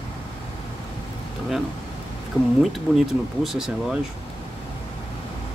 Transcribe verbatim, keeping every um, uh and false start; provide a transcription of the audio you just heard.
Tá vendo? Fica muito bonito no pulso esse relógio.